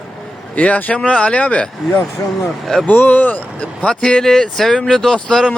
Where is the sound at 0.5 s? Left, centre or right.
Left.